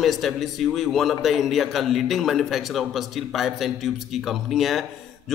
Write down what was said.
में एस्टेब्लिश हुई, one of the India का leading manufacturer of steel pipes and tubes की कंपनी है। जो।